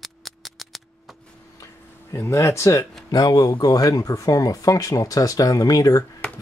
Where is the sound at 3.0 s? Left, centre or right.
Left.